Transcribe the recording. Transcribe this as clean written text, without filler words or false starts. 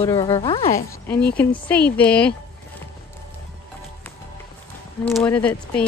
Water all right, and you can see there the water that's been